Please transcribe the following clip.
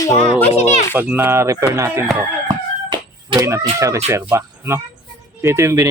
So, pag na-repair natin to, gawin natin siya reserva, no? So, ito yung